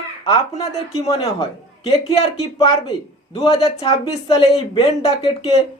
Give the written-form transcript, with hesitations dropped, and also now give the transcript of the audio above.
আপনাদের কি মনে হয়, কেকেআর কি পারবে 2026 সালে এই বেন ডাকেটকে?